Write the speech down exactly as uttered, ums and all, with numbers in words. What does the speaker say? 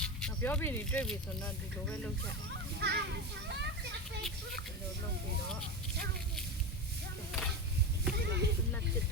ငှက်ပျောပင်တွေတွေ့ပြီဆိုတော့ဒီလိုပဲလုပ်ချက်ဒီလိုလုပ်ပြီးတော့နတ်ဖြစ်။